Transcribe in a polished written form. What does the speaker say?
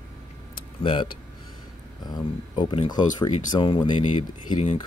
that open and close for each zone when they need heating and